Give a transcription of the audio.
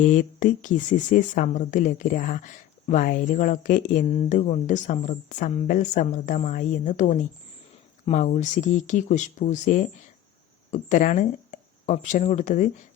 ഖേത്ത് കിസിസെ സമൃദ്ധ ലഗ് രഹ? വയലുകളൊക്കെ എന്തുകൊണ്ട് സമ്പൽ സമൃദ്ധമായി എന്ന് തോന്നി? മൗൾസിരിക്ക് ഖുഷ്ബൂസെ ഉത്തരാണ് ഓപ്ഷൻ കൊടുത്തത്.